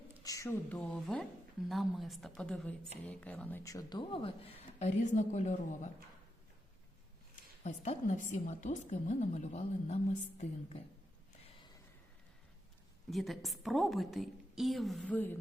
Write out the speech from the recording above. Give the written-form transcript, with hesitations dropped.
Чудове намисто. Подивіться, яке воно чудове, різнокольорове. Ось так на всі мотузки ми намалювали намистинки. Діти, спробуйте і ви.